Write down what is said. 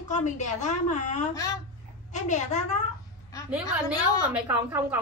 Con mình đẻ ra mà. Em đẻ ra đó. Nếu mà mày còn không còn.